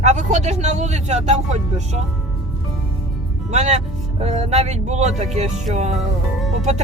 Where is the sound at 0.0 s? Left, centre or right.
Centre.